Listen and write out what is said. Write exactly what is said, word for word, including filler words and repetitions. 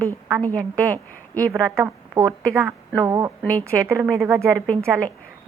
అని అంటే ఈ వ్రతం పూర్తిగా నువ్వు నీ చేతుల మీదుగా జరిపించాలి.